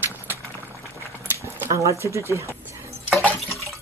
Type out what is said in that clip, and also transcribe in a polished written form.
안 가르쳐주지.